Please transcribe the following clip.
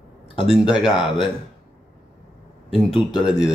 Ad indagare in tutte le direzioni.